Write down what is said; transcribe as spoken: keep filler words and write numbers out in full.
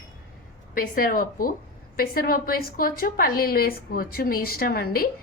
పెసరపప్పు పెసరపప్పు వేసుకోవచ్చు, పల్లీలు వేసుకోవచ్చు, మీ ఇష్టం అండి.